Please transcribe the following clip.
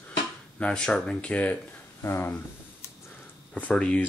Knife sharpening kit. Prefer to use